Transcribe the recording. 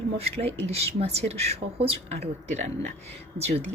মশলায় ইলিশ মাছের সহজ আরও একটি রান্না। যদি